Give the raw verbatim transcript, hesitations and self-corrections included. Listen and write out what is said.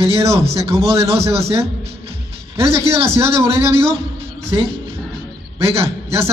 Ingeniero, se acomode, ¿no, Sebastián? ¿Eres de aquí de la ciudad de Morelia, amigo? Sí. Venga, ya está.